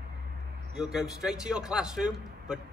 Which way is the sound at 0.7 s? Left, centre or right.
Centre.